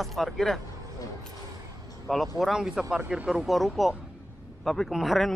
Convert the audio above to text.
Parkirnya. Kalau kurang bisa parkir ke ruko-ruko. Tapi kemarin